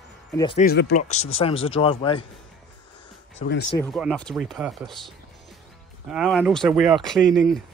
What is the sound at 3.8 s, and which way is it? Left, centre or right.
Speech, centre.